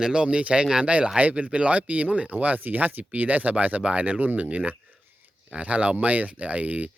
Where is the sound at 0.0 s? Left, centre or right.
Centre.